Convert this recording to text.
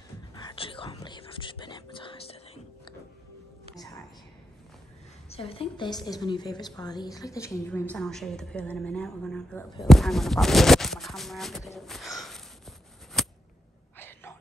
I actually can't believe I've just been hypnotised, I think. Sorry. So I think this is my new favourite spa. These are like the change rooms, and I'll show you the pool in a minute. We're gonna have a little pool. Hang on, I've got my camera because I did not.